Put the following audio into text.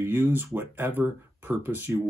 Use whatever purpose you